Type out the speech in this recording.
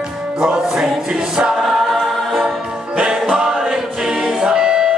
God sent His Son, they call him Jesus.